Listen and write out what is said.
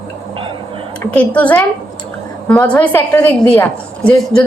কিন্তু যে মজা হয়েছে একটা দিক দিয়া, যে যদি।